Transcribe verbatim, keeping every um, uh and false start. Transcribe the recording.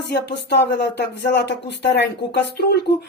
Я поставила так, взяла таку стареньку каструльку.